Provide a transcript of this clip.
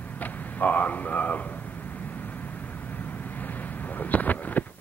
On I'm sorry.